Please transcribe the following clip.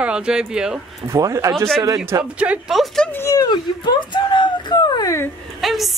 I'll drive you. What? I just said I'd I'll drive both of you. You both don't have a car. I'm